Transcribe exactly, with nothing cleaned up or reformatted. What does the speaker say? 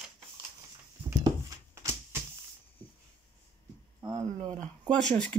Allora, qua c'è scritto.